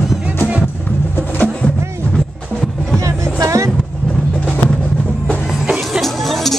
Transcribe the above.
Hey, you having fun?